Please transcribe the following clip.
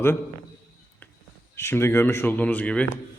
Şimdi görmüş olduğunuz gibi.